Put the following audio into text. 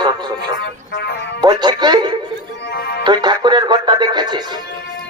বলছি কি, তুই ঠাকুরের ঘরটা দেখেছিস?